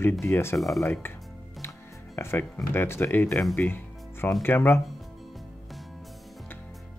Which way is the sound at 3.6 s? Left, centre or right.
Left.